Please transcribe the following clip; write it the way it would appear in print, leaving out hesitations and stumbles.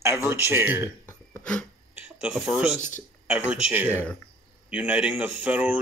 Ever chair. The first ever chair. Uniting the Federal